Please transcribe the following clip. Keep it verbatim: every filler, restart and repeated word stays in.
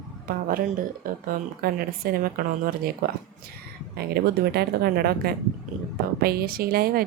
പവറുണ്ട്. അപ്പം കണ്ണട സ്ഥിരം വെക്കണമെന്ന് പറഞ്ഞേക്കുവാ. ഭയങ്കര ബുദ്ധിമുട്ടായിരുന്നു കണ്ണട വെക്കാൻ. ഇപ്പോൾ പയ്യെ ശീലമായി.